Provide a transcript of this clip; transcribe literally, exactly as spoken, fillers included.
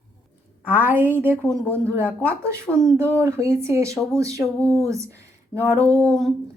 আর এই দেখুন বন্ধুরা, কত সুন্দর হয়েছে, সবুজ সবুজ নরম।